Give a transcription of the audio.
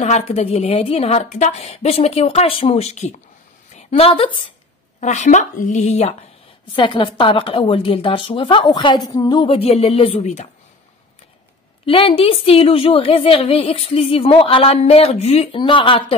نهار كذا ديال هادي، نهار كذا، باش ما كيوقعش مشكل. ناضت رحمه اللي هي ساكنة في الطابق الأول ديال دار شوافه وخادت النوبة ديال لاله زبيده. Lundi, c'est le jour réservé exclusivement à la mère du narrateur.